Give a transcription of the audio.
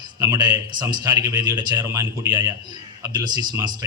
നമ്മുടെ സാംസ്കാരിക വേദിയുടെ ചെയർമാൻ കൂടിയായ അബ്ദുൽ അസീസ് മാസ്റ്റർ.